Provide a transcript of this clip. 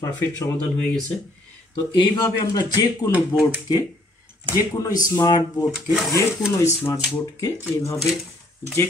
Perfect সমাধান হয়ে গেছে। তো এইভাবে আমরা যে কোনো বোর্ডকে, যে কোনো স্মার্ট বোর্ডকে এইভাবে যে